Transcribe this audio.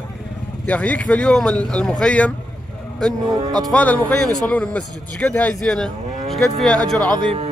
يا أخي يكفي اليوم المخيم انه أطفال المخيم يصلون بالمسجد، ايش قد هاي زينة، ايش قد فيها اجر عظيم.